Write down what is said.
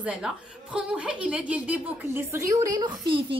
غزاله، برومو هائلة ديال des boucles اللي صغيورين وخفيفين.